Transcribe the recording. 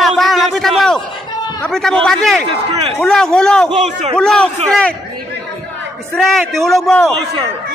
Bang, lapitan mo! Lapitan mo, Padre! Hulog, hulog! Hulog, straight! Straight, ihulog mo! Closer.